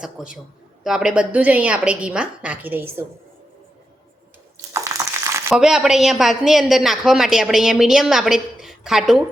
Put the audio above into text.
શકો છો. તો આપણે બધું જ અહીંયા આપણે ઘીમાં નાખી દઈશું. હવે આપણે અહીંયા ભાતની અંદર નાખવા માટે આપણે અહીંયા મીડિયમ આપણે ખાટું.